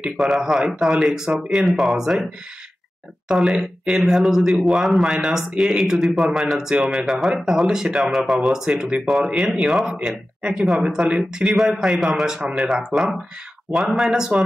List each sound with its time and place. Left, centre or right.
0.2 s a man's voice: centre
3.3 s a man's voice: centre
8.6 s speech: centre
9.0 s a man's voice: centre
10.8 s a man's voice: centre